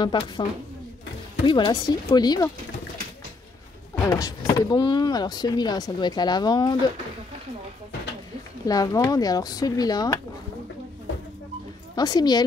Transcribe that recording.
Un parfum. Oui, voilà, si, olive. Alors, c'est bon. Alors, celui-là, ça doit être la lavande. Lavande. Et alors, celui-là. Non, c'est miel.